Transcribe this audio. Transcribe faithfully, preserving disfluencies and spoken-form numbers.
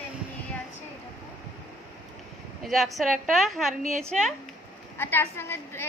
এই যে আকসার একটা হার নিয়েছে। আর তার সঙ্গে।